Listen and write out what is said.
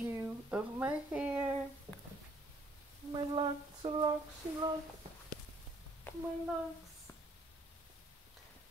View of my hair, my locks, locks, locks, my locks.